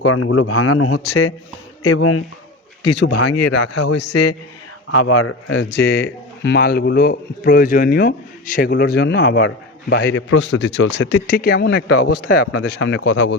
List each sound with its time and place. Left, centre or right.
0.0 s a man's voice: left
2.9 s a man's voice: left
3.2 s speech: left
4.9 s a man's voice: left
5.7 s a man's voice: left
12.6 s a man's voice: left